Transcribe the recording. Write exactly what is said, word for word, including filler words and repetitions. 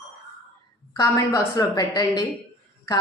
Comment బాక్స్లో పెట్టండి.